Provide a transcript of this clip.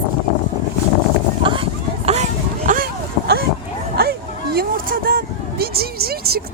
Ay, ay, ay, ay, ay, yumurtadan bir civciv çıktı.